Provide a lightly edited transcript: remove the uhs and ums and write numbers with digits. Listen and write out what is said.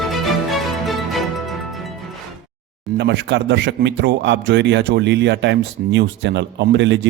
નમસ્કાર દર્શક મિત્રો, આપ જોઈ રહ્યા છો Lilia times news channel. Amreli.